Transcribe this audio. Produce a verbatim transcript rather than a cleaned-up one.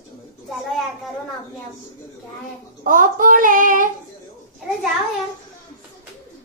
चलो यार, करो ना अपने आप, क्या है। ओ पोले। अरे जाओ यार।